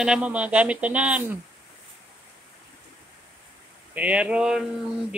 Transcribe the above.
Na mo mga gamit tanan. Kaya ron.